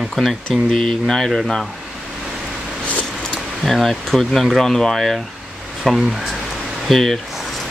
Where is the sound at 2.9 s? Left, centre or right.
Left.